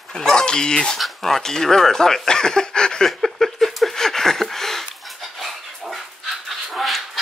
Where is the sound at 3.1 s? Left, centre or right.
Centre.